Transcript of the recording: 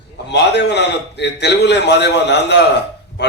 மாதேவ, நான் தெலுங்குல மாதேவா நான் தான்.